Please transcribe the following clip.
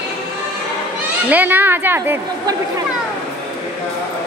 ले ना, आजा, देख। ऊपर बिठा।